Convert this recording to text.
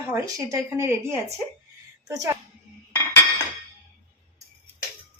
হয় সেটা এখানে রেডি আছে। তো।